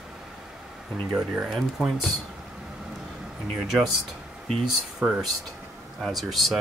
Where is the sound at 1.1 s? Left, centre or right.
Centre.